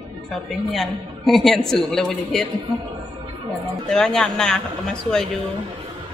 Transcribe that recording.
ເຂົາໄປຮຽນ ຮຽນສູງແລ້ວບໍ່ຢາກເຮັດ ແຕ່ວ່າຍາມນາເຂົາກໍມາຊ່ວຍຢູ່.